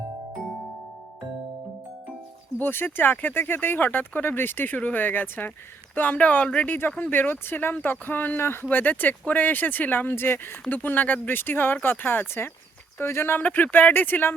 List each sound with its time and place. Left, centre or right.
2.6 s speech: left